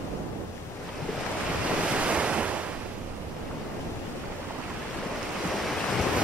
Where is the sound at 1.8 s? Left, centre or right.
Centre.